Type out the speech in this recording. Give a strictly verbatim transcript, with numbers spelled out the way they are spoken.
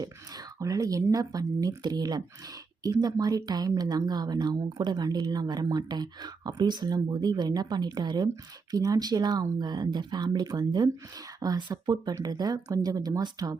அவளால் என்ன பண்ணே தெரியலை. இந்த மாதிரி டைமில் தாங்க அவள் நான் உன் கூட வண்டியிலலாம் வரமாட்டேன் அப்படின்னு சொல்லும்போது இவர் என்ன பண்ணிட்டாரு, ஃபினான்ஷியலாக அவங்க அந்த ஃபேமிலிக்கு வந்து சப்போர்ட் பண்ணுறத கொஞ்சம் கொஞ்சமாக ஸ்டாப்.